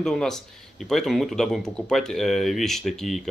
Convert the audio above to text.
У нас, и поэтому мы туда будем покупать вещи такие, как